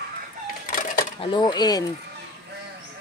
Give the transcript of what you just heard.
Haluin.